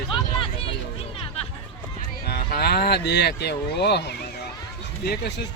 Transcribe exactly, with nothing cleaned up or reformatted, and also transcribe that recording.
હા, બે કે ઓહો મારા. બે કે.